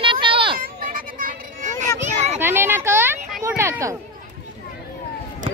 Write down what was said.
ಏನಾಕಾವ? ಕಣ್ಣೇನಾಕವ? ಕುಡ್ಡಾಕವ.